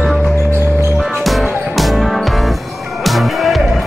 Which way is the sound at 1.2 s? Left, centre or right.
Centre.